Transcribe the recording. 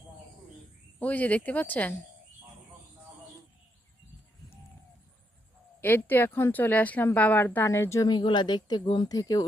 ওই যে দেখতে পাচ্ছেন। এই তো এখন চলে আসলাম বাবার ধানের জমিগুলা দেখতে। ঘুম থেকে।